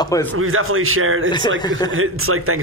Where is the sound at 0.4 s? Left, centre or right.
Right.